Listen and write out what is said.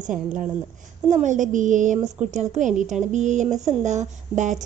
ചാനലാണെന്ന്. അപ്പം നമ്മളുടെ BAMS കുട്ടികൾക്ക് വേണ്ടിയിട്ടാണ്. BAMS എന്താ?